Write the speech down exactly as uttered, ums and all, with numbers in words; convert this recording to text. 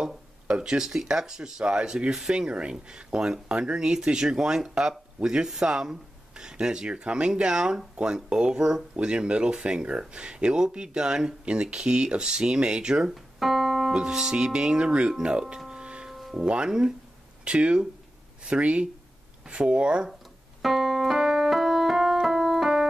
Of just the exercise of your fingering, going underneath as you're going up with your thumb, and as you're coming down, going over with your middle finger. It will be done in the key of C major, with C being the root note. One, two, three, four.